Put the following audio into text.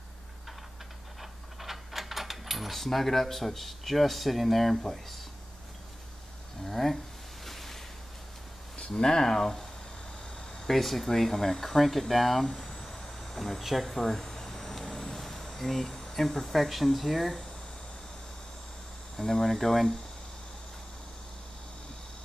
I'm going to snug it up so it's just sitting there in place. All right. So now, basically, I'm going to crank it down. I'm going to check for any imperfections here. And then we're going to go in.